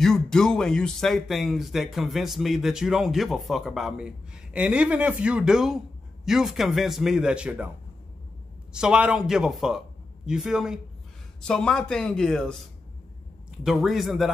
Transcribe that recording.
You do and you say things that convince me that you don't give a fuck about me. And even if you do, you've convinced me that you don't. So I don't give a fuck. You feel me? So my thing is, the reason that